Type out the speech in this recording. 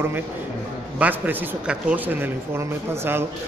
Más preciso 14 en el informe pasado.